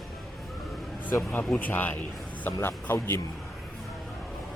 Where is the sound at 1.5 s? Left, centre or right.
Left.